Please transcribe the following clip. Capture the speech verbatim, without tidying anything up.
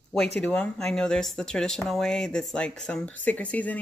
way to do them. I know there's the traditional way that's like some secret seasoning.